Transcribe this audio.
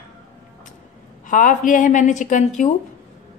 Half लिया है मैंने चिकन क्यूब।